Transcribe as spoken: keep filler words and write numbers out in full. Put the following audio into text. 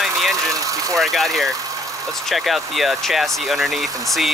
The engine before I got here. Let's check out the uh, chassis underneath and see.